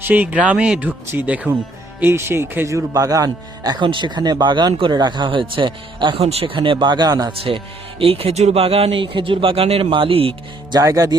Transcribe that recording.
সেই গ্রামে ঢুকছি। দেখুন, এই সেই খেজুর বাগান, এখন সেখানে বাগান করে রাখা হয়েছে, এখন সেখানে বাগান আছে। এই খেজুর বাগানের মালিক জায়গা দিয়ে।